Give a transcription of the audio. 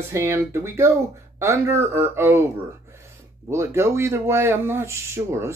Hand, do we go under or over? Will it go either way? I'm not sure.